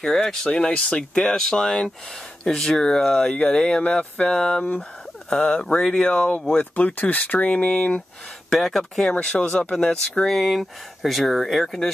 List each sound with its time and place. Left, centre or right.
0.0 s speech: centre
6.6 s speech: left
7.3 s speech: left
8.5 s speech: centre
9.1 s speech: left
10.2 s speech: centre